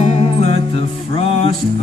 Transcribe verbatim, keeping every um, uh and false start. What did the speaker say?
Let the frost.